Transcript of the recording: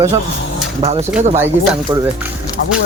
সব ভালো ছিল তো, বাইকে স্নান করবে।